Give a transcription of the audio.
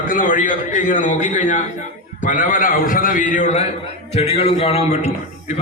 നടക്കുന്ന വഴിയൊക്കെ ഇങ്ങനെ നോക്കിക്കഴിഞ്ഞാൽ പല പല ഔഷധ വീര്യമുള്ള ചെടികളും കാണാൻ പറ്റും. ഇപ്പൊ.